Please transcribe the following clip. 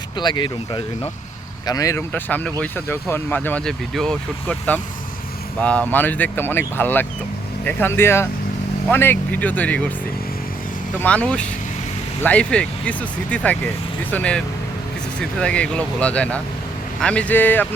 কষ্ট লাগে এই রুমটার জন্য, কারণ এই রুমটার সামনে বসে যখন মাঝে মাঝে ভিডিও শ্যুট করতাম বা মানুষ দেখতাম অনেক ভালো লাগতো। এখান দিয়ে অনেক ভিডিও তৈরি করছি। তো মানুষ লাইফে কিছু স্মৃতি থাকে, পিছনের কিছু স্মৃতি থাকে, এগুলো ভোলা যায় না। আমি যে আপনার।